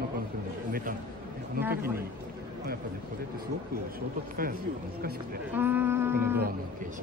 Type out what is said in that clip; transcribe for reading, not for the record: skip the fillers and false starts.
この車を埋めたんですね。その時に、やっぱりね、これってすごく衝突開発が難しくて、このドアの形式。